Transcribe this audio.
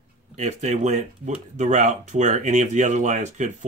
If they went the route to where any of the other lines could